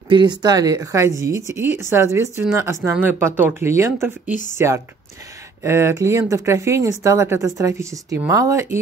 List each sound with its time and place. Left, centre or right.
0.1 s speech: centre